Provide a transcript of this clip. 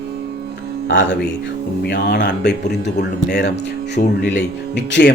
ஆகவே உண்மையான அன்பை புரிந்து கொள்ளும் நேரம், சூழ்நிலை நிச்சயம்.